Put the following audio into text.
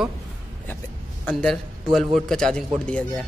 यहाँ पे अंदर 12 वोल्ट का चार्जिंग पोर्ट दिया गया है।